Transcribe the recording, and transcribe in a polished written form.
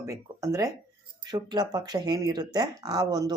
ಬೇಕು. ಅಂದರೆ ಶುಕ್ಲ ಪಕ್ಷ ಏನಿರುತ್ತೆ ಆ ಒಂದು.